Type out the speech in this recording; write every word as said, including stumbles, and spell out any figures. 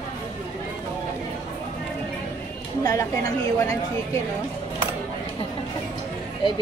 Lalaki ng hiwa ng chicken, oh.